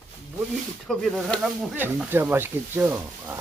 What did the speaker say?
뭐 인터뷰를 하나 뭐야? 진짜 맛있겠죠?